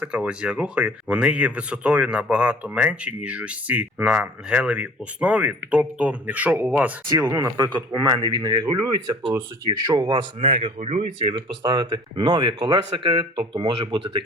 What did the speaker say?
Ось я рухаю, вони є висотою набагато менші, ніж ось ці на гелевій основі. Тобто, якщо у вас тіло, ну, наприклад, у мене він регулюється по висоті, якщо у вас не регулюється і ви поставите нові колесики, тобто може бути таке.